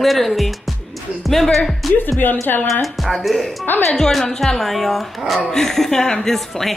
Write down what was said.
Literally. Remember, you used to be on the chat line. I did. I met Jordan on the chat line, y'all. Oh. I'm just playing.